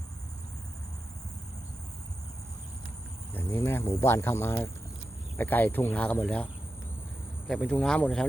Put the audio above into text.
อย่างนี้ไหมหมู่บ้านเข้ามา ไปไกลทุ่งนากันหมดแล้ว แต่เป็นทุ่งนาหมดแถว